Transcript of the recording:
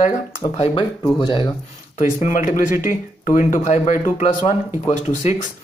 जाएगा और 5/2 हो जाएगा। तो spin multiplicity 2 into 5/2 plus 1 equals to 6।